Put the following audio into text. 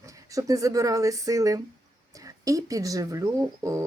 щоб не забирали сили. І підживлю.